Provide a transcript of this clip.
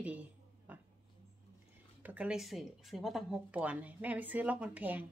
ดี เพิ่นก็เลยซื้อมาตั้ง 6 ปอนด์ แม่ไม่ซื้อหรอกมันแพง